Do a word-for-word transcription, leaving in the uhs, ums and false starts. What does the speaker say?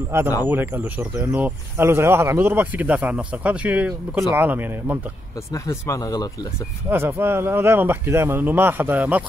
آدم نعم. عبول هيك قال له الشرطي، انه قال له إذا واحد عم يضربك فيك تدافع عن نفسك، وهذا شيء بكل صح. العالم يعني منطق. بس نحن سمعنا غلط للأسف. للأسف. أنا دائما بحكي دائما انه ما حدا ما.